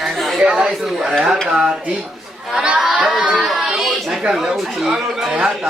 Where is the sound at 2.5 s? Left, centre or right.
Centre.